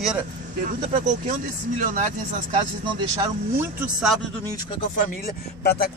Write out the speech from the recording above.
Pergunta pra qualquer um desses milionários nessas casas, eles não deixaram muito sábado e domingo de ficar com a família pra estar.